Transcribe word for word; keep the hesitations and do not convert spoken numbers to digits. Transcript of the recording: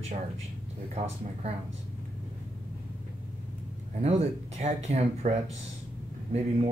Charge to the cost of my crowns. I know that C A D C A M preps may be more.